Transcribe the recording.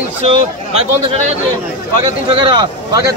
300 ভাই 50 টাকা দিয়ে বাঘে 300 টাকা বাঘে।